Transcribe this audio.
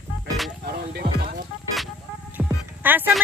Kay aron di makamot. Asa.